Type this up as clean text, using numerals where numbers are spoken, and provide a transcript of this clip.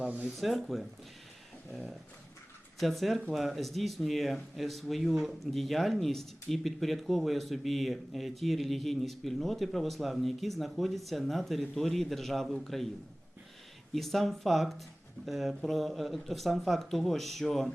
Православної церкви. Ця церква здійснює свою діяльність і підпорядковує собі ті релігійні спільноти православні, які знаходяться на території держави України. І сам факт того, що